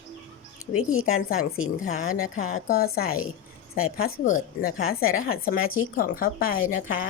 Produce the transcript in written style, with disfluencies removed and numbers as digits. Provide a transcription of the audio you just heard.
วิธีการสั่งสินค้านะคะก็ใส่ password นะคะ ใส่รหัสสมาชิกของเขาไปนะคะ